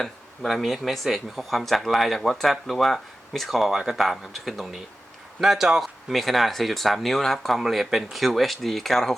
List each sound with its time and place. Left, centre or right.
0.0 s speech: centre